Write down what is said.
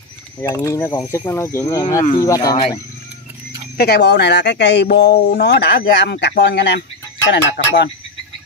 Giờ Nhi nó còn sức nó nói chuyện với em hết chi quá trời này. Cái cây bô này là cái cây bô nó đã gam carbon nha anh em. Cái này là carbon.